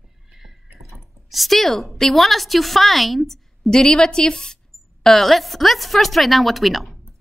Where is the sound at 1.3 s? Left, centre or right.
Centre.